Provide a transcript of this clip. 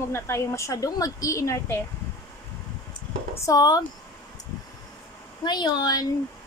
Huwag na tayo masyadong mag-iinarte. So, ngayon,